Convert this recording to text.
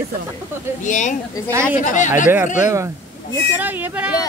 Bien. Ahí ve, prueba. Yo quiero ir para.